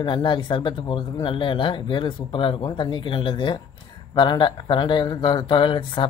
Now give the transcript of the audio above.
நன்னாரி சர்பத்து போடுறதுக்கு நல்ல இலை, வேறு சூப்பராக இருக்கும், தண்ணிக்கு நல்லது. பிரண்டை வந்து துவையல் வச்சு.